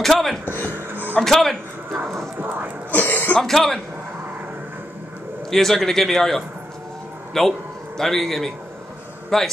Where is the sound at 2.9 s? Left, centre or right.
Left.